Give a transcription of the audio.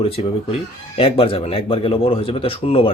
করেছি এভাবে করি, একবার যাবেন, একবার গেলে বড় হয়ে যাবে, তাই শূন্যবার।